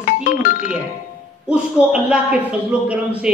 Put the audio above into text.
Skin होती है उसको अल्लाह के फजलो करम से।